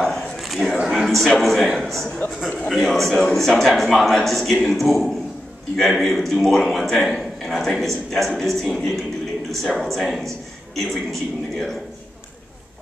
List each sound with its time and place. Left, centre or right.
0.0 s a sound: centre
0.8 s a man's voice: centre
2.0 s a man's voice: left
2.7 s a man's voice: centre